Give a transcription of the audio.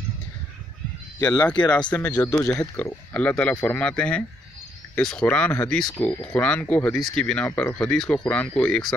कि अल्लाह के रास्ते में जद्दोजहद करो। अल्लाह ताला फरमाते हैं इस कुरान हदीस को, कुरान को हदीस की बिना पर, हदीस को कुरान को एक साथ।